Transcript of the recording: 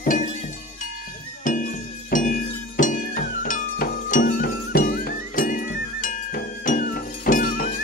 (no speech)